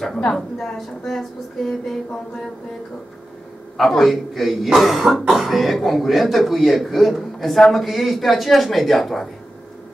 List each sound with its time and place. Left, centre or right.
0.7 s a man's voice: centre
3.7 s a man's voice: centre